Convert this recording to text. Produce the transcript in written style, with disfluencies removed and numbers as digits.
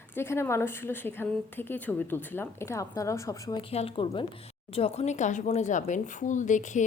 যেখানে মানুষ ছিল সেখান থেকেই ছবি তুলছিলাম। এটা আপনারাও সবসময় খেয়াল করবেন, যখনই কাশবনে যাবেন ফুল দেখে